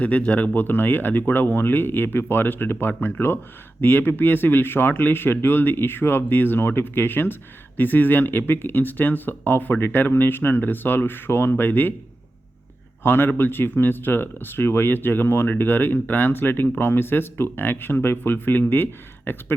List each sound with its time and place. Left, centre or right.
0.0 s speech: centre
13.0 s speech: left